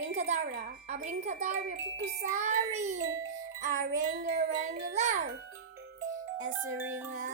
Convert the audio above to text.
Abracadabra, abracadabra, pukusarin, arenga. Eseringa.